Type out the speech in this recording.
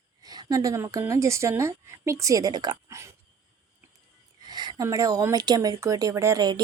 എന്നിട്ട് നമുക്കൊന്ന് ജസ്റ്റ് ഒന്ന് മിക്സ് ചെയ്തെടുക്കാം. നമ്മുടെ ഓമയ്ക്ക മെഴുക്കുപുരട്ടി ഇവിടെ റെഡി.